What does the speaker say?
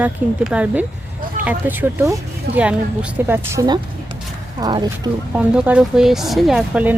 কিনতে পারবেন। এত ছোট যে আমি বুঝতে পারছি না, আর একটু অন্ধকারও হয়ে এসছে, যার ফলে।